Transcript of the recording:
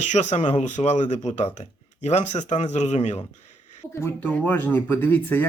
Що саме голосували депутати? І вам все стане зрозуміло. Будьте уважні, подивіться, як.